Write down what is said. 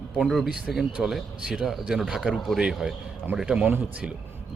15-20 second চলে, সেটা যেন ঢাকার উপরেই হয়, আমার এটা মনে হচ্ছিল।